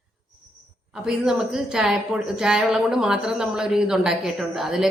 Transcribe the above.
അപ്പോൾ ഇത് നമുക്ക് ചായവെള്ളം കൊണ്ട് മാത്രം നമ്മളൊരു ഇതുണ്ടാക്കിയിട്ടുണ്ട്. അതിൽ.